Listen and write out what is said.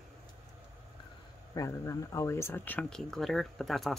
Rather than always a chunky glitter, but that's also